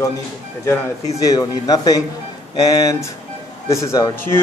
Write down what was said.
Don't need a general anesthesia, you don't need nothing. And this is our tube.